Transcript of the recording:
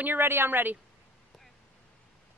When you're ready, I'm ready.